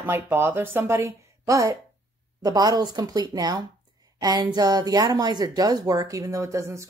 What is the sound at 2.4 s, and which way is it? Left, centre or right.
A woman's voice, right.